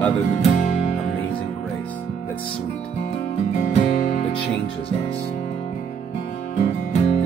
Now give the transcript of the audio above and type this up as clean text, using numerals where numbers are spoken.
Other than amazing grace that's sweet, that changes us.